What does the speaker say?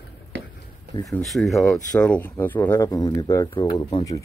You can see how it settled. That's what happens when you backfill with a bunch of